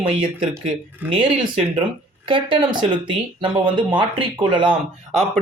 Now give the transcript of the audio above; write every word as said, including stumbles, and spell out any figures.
மையத்திற்கு நேரில் சென்றும் கட்டணம் செலுத்தி நம்ம வந்து மாற்றிக்கொள்ளலாம். அப்படி.